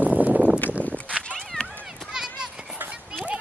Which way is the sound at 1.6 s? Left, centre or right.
Centre.